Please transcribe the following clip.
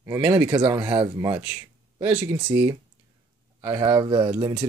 Well, mainly because I don't have much. But as you can see, I have a limited